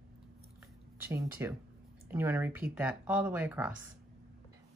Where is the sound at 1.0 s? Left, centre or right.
Centre.